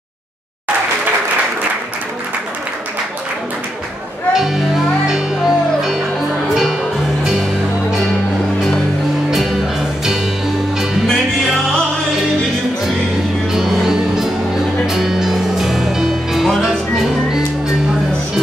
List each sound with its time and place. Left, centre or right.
4.3 s music: centre
9.3 s music: centre
13.5 s music: centre